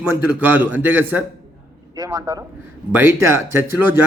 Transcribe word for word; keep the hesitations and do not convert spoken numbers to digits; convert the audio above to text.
నీతిమంతుడు కాదు, అంతే కదా సార్? ఏమంటారు? బయట చర్చిలో.